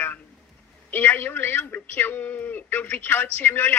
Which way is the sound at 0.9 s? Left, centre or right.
Left.